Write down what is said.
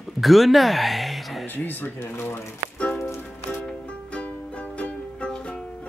Good night. Oh, jeez, freaking annoying.